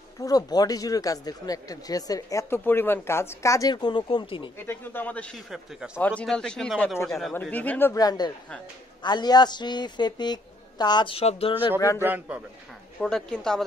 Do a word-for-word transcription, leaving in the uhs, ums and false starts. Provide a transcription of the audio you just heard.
পুরো বডি জুড়ে কাজ দেখুন, একটা ড্রেসের এত পরিমাণ কাজ, কাজের কোনো কমতি নেই। এটা কিন্তু আমাদের শ্রী ফ্যাব থেকে আসছে, অরিজিনাল শ্রী ফ্যাব থেকে, মানে বিভিন্ন ব্র্যান্ডের, হ্যাঁ, আলিয়া, শ্রী, ফেপিক, তাজ, সব ধরনের ব্র্যান্ড ব্র্যান্ড পাবেন। হ্যাঁ, প্রোডাক্ট কিন্তু আমাদের।